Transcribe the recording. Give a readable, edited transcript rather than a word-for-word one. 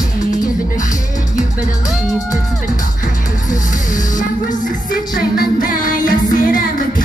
Giving a shit, you better leave. เดี๋ยวจะเป็นบอกให้ให้เธอดู อยากรู้สึกเสียใจมากมายอยากเสียดายเมื่อ